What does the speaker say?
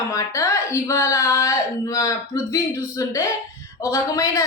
అన్నమాట. ఇవాళ పృథ్వీని చూస్తుంటే ఒక రకమైన.